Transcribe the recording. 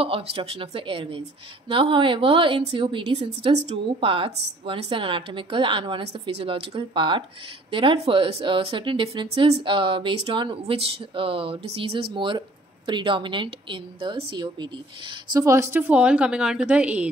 Obstruction of the airways. Now, however, in COPD, since it has two parts, one is the anatomical and one is the physiological part, there are certain differences based on which disease is more predominant in the COPD. So first of all, coming on to the age.